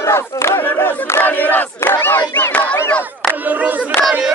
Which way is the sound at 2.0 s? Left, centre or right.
Left.